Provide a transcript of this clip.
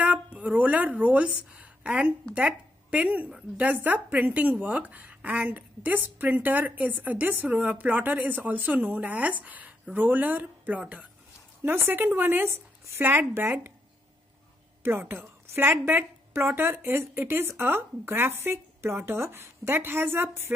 The roller rolls and that pin does the printing work, and this plotter is also known as roller plotter. Now second one is flatbed plotter. Flatbed plotter is a graphic plotter that has a